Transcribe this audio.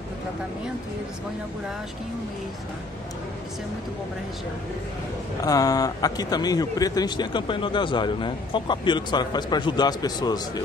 Tratamento e eles vão inaugurar acho que em um mês lá. Isso é muito bom para a região. Aqui também em Rio Preto a gente tem a campanha do agasalho, né? Qual o apelo que a senhora faz para ajudar as pessoas?